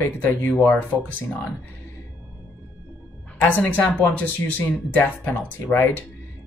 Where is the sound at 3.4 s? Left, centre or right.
Centre.